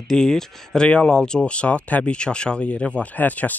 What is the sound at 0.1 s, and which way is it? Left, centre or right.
Speech, centre.